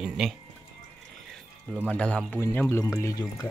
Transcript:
Ini belum ada lampunya, belum beli juga.